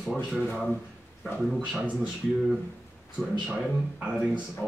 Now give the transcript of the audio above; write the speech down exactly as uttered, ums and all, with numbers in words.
Vorgestellt haben. Es gab genug Chancen, das Spiel zu entscheiden. Allerdings auch.